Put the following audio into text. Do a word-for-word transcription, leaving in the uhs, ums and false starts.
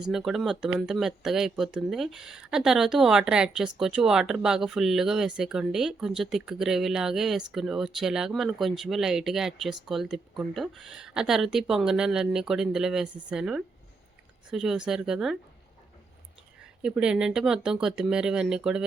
కూడా మొత్తం అంతా మెత్తగా అయిపోతుంది. ఆ తర్వాత వాటర్ యాడ్ చేసుకోవచ్చు. వాటర్ బాగా ఫుల్గా వేసేయకండి, కొంచెం థిక్ గ్రేవీ లాగే వేసుకుని వచ్చేలాగా మనం కొంచెమే లైట్గా యాడ్ చేసుకోవాలి తిప్పుకుంటూ. ఆ తర్వాత ఈ పొంగనాలన్నీ కూడా ఇందులో వేసేసాను. సో చూసారు కదా, ఇప్పుడు ఏంటంటే మొత్తం కొత్తిమీర ఇవన్నీ కూడా.